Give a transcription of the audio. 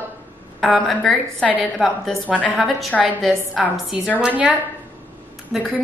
I'm very excited about this one. I haven't tried this Siser one yet. The cream